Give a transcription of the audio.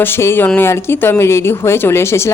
তো সেই জন্যই আর কি। তো আমি রেডি হয়ে চলে এসেছিলাম।